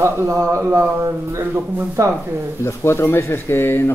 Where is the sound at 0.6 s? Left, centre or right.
Right.